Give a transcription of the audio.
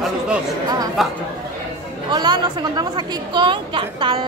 A los dos. Ajá. Va. Hola, nos encontramos aquí con Catalán.